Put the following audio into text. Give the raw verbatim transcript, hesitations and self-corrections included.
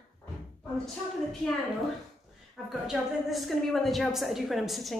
On the top of the piano, I've got a job. This is gonna be one of the jobs that I do when I'm sitting.